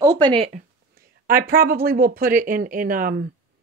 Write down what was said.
Open it. I probably will put it in.